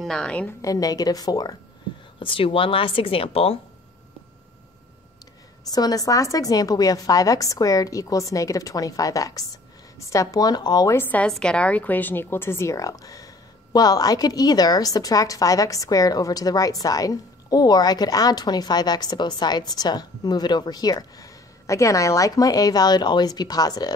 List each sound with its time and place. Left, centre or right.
0.0 s a woman's voice: centre
0.6 s a woman's voice: left
2.1 s speech: left
5.7 s a woman's voice: left
11.2 s a woman's voice: centre; by 23.9 s left